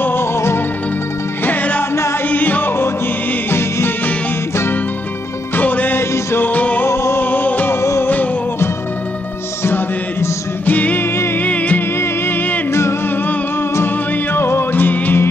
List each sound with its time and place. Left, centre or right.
0.0 s music: left
1.4 s music: left
5.6 s music: left
5.9 s music: left
6.5 s music: left
6.9 s music: left
7.2 s music: left
10.6 s music: left
12.0 s music: left
14.3 s music: left